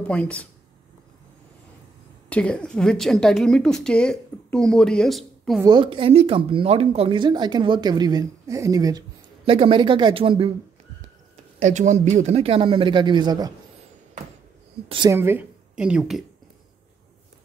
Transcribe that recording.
Points, ठीक है, which entitle me to stay 2 more years to work any company, not in Cognizant, I can work everywhere, anywhere. Like America का H-1B होता है ना, क्या नाम है अमेरिका के वीज़ा का, same way in UK.